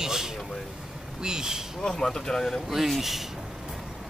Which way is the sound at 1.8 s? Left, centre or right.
Centre.